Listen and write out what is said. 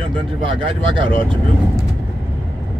Andando devagar, devagarote, viu?